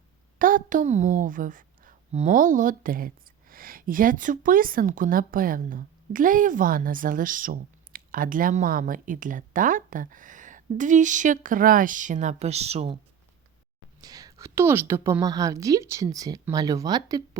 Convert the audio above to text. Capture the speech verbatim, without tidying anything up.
Тато мовив: "Молодець. Я цю писанку, напевно, для Івана залишу, а для мами і для тата дві ще кращі напишу". Хто ж допомагав дівчинці малювати писанку?